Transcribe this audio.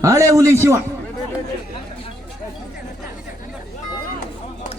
ಹಳೆ ಹುಲಿ ಶಿವ.